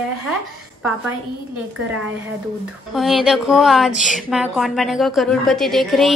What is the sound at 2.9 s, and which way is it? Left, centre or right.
Speech, centre.